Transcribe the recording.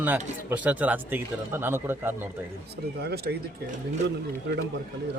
ಭ್ರಷ್ಟಾಚಾರ ಆಚೆ ತೆಗಿತಾರೆ ಅಂತ ನಾನು ಕೂಡ ಕಾದು ನೋಡ್ತಾ ಇದ್ದೀನಿ. ಸರ್, ಇದು ಆಗಸ್ಟ್ 5ಕ್ಕೆ ಬೆಂಗಳೂರಿನಲ್ಲಿ ಫ್ರೀಡಮ್ ಪಾರ್ಕಲ್ಲಿ.